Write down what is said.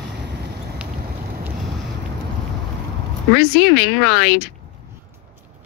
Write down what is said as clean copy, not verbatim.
Resuming ride.